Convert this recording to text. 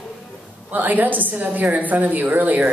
Well, I got to sit up here in front of you earlier.